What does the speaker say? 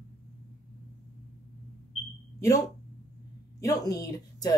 You don't need to